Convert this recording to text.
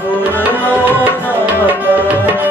(no speech)